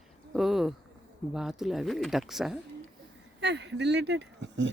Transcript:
ఓ బాతులు అవి, డక్సా? రిలేటెడ్.